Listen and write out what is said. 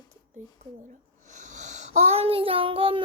왜 이렇게 아니, 잠깐만.